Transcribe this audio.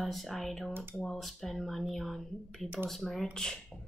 I don't well spend money on people's merch.